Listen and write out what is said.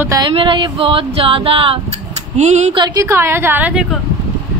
होता है मेरा ये बहुत ज्यादा हूँ करके खाया जा रहा है देखो।